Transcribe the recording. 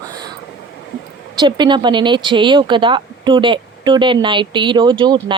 చెప్పిన పనినే చేయవు కదా. టుడే నైట్, ఈరోజు.